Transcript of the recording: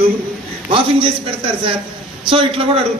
Morphing చేసి పెడతారు sir. So ఇట్లా కూడా అడుగుతారు.